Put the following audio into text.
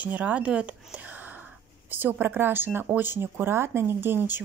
Радует. Все прокрашено очень аккуратно, нигде ничего.